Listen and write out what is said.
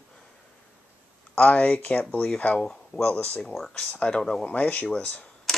I can't believe how well this thing works. I don't know what my issue is.